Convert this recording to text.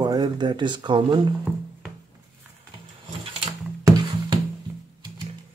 Wire that is common.